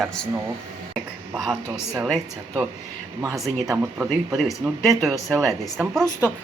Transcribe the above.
Знову. Як багато оселедця, то в магазині там от продають, подивися, ну де той оселедець? Там просто.